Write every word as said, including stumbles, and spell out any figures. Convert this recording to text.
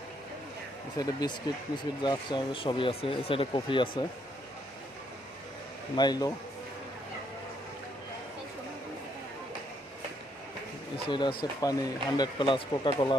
এই সাইডে বিস্কিট মিস্কিট যা আছে সবই আছে। এই সাইডে কফি আছে, মাইলো। এই সাইডে আছে পানি, হান্ড্রেড প্লাস, কোকা কোলা।